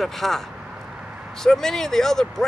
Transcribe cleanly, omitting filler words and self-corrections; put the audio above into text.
Up high. So many of the other